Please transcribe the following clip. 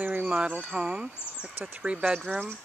Remodeled home. It's a 3-bedroom,